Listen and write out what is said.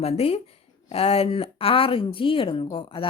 வந்து 6 இஞ்சி எடுங்கோ. அதாவது.